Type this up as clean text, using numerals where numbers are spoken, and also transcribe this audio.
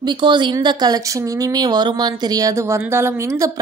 Because இந்த collection இனிமே வருமான்னு தெரியாது. வந்தாலும் இந்த